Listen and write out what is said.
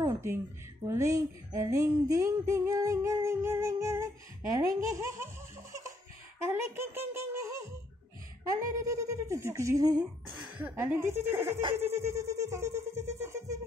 Ding, uling, eling, ding, ding, eling, eling, eling, eling, eling, eling, king, king, king, eling.